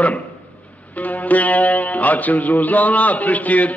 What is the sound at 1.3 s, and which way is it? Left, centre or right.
Speech, left.